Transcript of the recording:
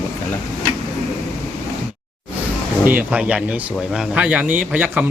หมดกันแล้ว ที่ ผ้ายันนี้สวยมากนะ ผ้ายันนี้พยัคฆ์คำ